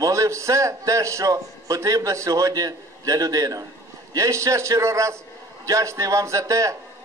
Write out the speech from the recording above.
Могли все те, що потрібно сьогодні для людини. Я ще щиро раз вдячний вам за те,